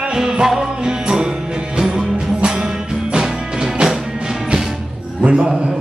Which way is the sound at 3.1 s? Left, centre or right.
Centre.